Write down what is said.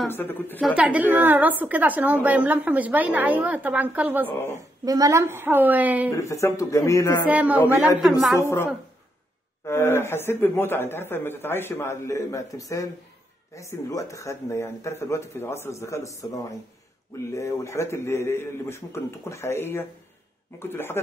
التمثال ده كنت لو تعدل لنا راسه كده عشان هو ملامحه مش باينة. أيوه طبعا كلبز بملامحه بابتسامته الجميلة ابتسامة وملامحه المعروفة. حسيت بالمتعة. انت عارفه لما تتعايشي مع التمثال تحس ان الوقت خدنا، يعني انت عارفه الوقت في عصر الذكاء الاصطناعي والحاجات اللي مش ممكن تكون حقيقية، ممكن تبقى حاجات.